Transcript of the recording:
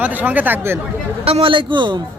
আমাদের সঙ্গে থাকবেন। আসসালামু আলাইকুম।